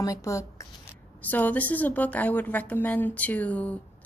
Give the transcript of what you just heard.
Comic book. So this is a book I would recommend to